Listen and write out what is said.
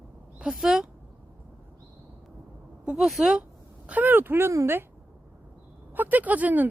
봤어요? 못 봤어요? 카메라 돌렸는데? 확대까지 했는데?